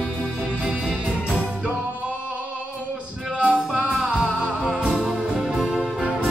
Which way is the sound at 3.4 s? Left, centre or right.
Right.